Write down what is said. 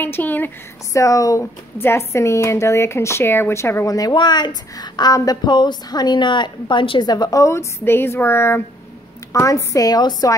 19. So Destiny and Delia can share whichever one they want. The Post Honey Nut bunches of oats. These were on sale, so I